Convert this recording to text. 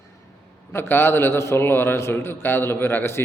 காதில் ஏதோ சொல்ல வரேன்னு சொல்லிட்டு காதில் போய் ரகசியம்.